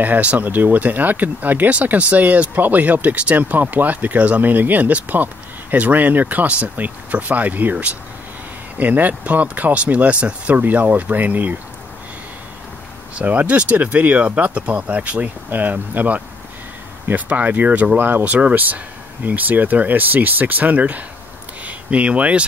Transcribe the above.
That has something to do with it. And I guess I can say it has probably helped extend pump life because, I mean, again, this pump has ran near constantly for 5 years. And that pump cost me less than $30 brand new. So I just did a video about the pump, actually, about 5 years of reliable service. You can see right there, SC600. Anyways,